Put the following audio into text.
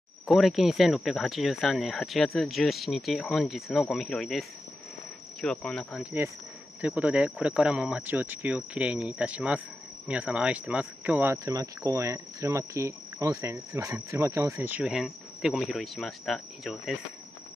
公暦2683年8月17日、本日のゴミ拾いです。今日はこんな感じです。ということで、これからも街を地球をきれいにいたします。皆様愛してます。今日は鶴巻公園、鶴巻温泉、すいません、鶴巻温泉周辺でゴミ拾いしました。以上です。